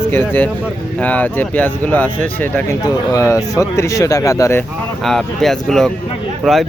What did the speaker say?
আজকের যে পেঁয়াজগুলো আছে সেটা কিন্তু 3600 টাকা দরে পেঁয়াজগুলো ক্রয়।